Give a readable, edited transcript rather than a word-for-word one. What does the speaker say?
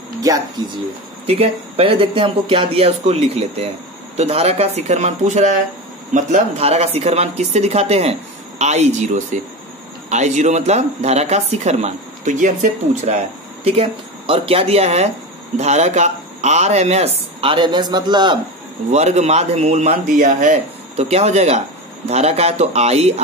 ज्ञात कीजिए। ठीक है, पहले देखते हैं हमको क्या दिया है, उसको लिख लेते हैं। तो धारा का शिखर मान पूछ रहा है, मतलब धारा का शिखर मान किससे दिखाते हैं, I0 से। I0 मतलब धारा का शिखर मान, तो ये हमसे पूछ रहा है। ठीक है, और क्या दिया है, धारा का RMS, RMS मतलब वर्ग माध्य मूल मान दिया है। तो क्या हो जाएगा, धारा का तो I।